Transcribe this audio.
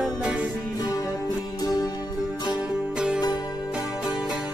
La cicatriz.